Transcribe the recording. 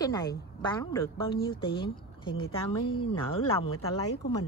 Cái này bán được bao nhiêu tiền thì người ta mới nở lòng người ta lấy của mình.